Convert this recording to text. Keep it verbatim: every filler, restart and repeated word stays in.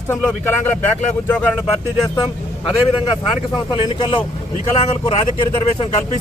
రాష్ట్రంలో వికలాంగుల బ్యాక్లాగ్ ఉద్యోగాలను భర్తీ చేస్తాం. అదేవిధంగా స్థానిక సంస్థల ఎన్నికల్లో వికలాంగులకు రాజకీయ రిజర్వేషన్ కల్పిస్తాం.